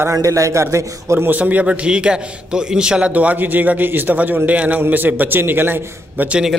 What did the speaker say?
अंडे लाए कर दें। और मौसम भी अब ठीक है, तो इंशाल्लाह दुआ कीजिएगा कि इस दफ़ा जो अंडे हैं ना उनमें से बच्चे निकल आएँ, बच्चे निकल।